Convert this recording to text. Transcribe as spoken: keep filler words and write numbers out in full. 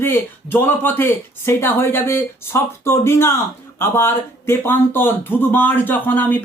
জলপথে, সেটা হয়ে যাবে সপ্তডিঙা। আবার তেপান্তর ধুধুমাঠ যখন আমি।